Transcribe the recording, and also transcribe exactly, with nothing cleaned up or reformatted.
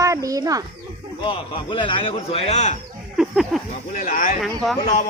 ดีเนาะ ก็ขอบคุณหลายๆนะคนสวยนะ ขอบคุณหลายๆ หนังท้อง คนรอ。